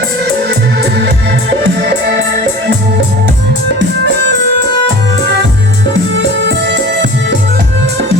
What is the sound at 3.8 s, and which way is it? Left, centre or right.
Music, right.